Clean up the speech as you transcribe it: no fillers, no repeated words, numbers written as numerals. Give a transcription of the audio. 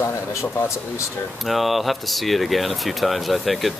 On it, initial thoughts at least? Or? No, I'll have to see it again a few times. I think.